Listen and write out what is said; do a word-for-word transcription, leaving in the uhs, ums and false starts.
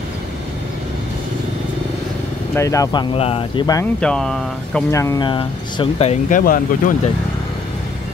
Đây đa phần là chỉ bán cho công nhân xưởng tiện kế bên cô chú anh chị.